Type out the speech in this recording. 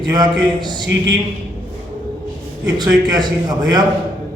જેવા કે C team, 181 Abhayam.